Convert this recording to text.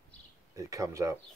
It comes out.